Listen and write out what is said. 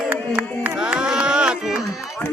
สาธุ